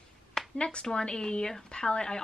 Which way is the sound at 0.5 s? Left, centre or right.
Left.